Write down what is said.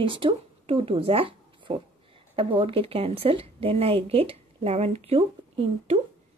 Is to 2 2s are 4. The board get cancelled. Then I get 11 cube into